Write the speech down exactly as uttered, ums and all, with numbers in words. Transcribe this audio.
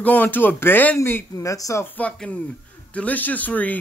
Going to a band meeting. That's how fucking delicious we're eating.